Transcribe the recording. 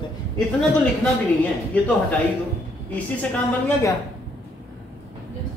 इतना तो लिखना भी नहीं है, ये तो हटा ही दो, इसी से काम बन गया क्या?